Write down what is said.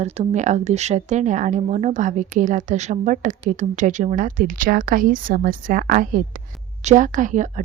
तुम्ही अगदी श्रद्धेने आणि मनोभावे केला तर 100% तुमच्या जीवनातील ज्या काही समस्या आहेत, ज्या काही